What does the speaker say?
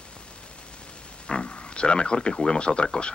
Será mejor que juguemos a otra cosa.